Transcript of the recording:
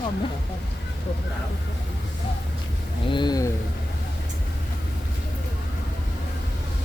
เออ